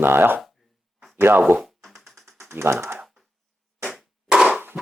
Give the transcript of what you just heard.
나와요? 1하고 2가 나와요.